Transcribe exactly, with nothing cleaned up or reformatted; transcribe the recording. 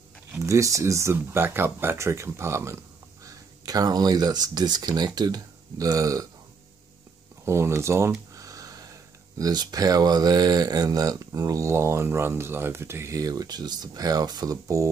This is the backup battery compartment. Currently that's disconnected. The horn is on. There's power there, and that line runs over to here, which is the power for the board.